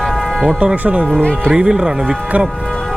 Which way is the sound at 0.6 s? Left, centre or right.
Right.